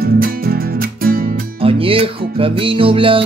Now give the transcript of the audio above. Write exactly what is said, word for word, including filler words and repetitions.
Añejo camino blanco.